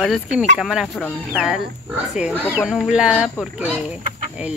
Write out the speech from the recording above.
Pasa es que mi cámara frontal se ve un poco nublada porque el